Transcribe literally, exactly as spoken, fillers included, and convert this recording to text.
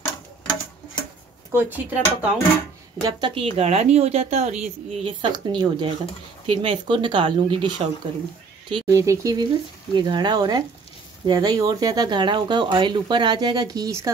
को अच्छी तरह पकाऊंगी जब तक ये गाढ़ा नहीं हो जाता और ये ये सख्त नहीं हो जाएगा। फिर मैं इसको निकाल लूँगी, डिश आउट करूँगी। ठीक, ये देखिए व्यूअर्स, ये गाढ़ा हो रहा है, ज़्यादा ही और ज़्यादा गाढ़ा होगा, ऑयल ऊपर आ जाएगा, घी इसका।